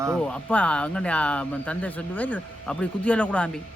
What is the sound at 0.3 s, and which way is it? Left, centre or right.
Speech, centre.